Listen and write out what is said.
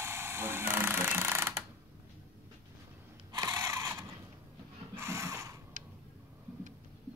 What is now in session.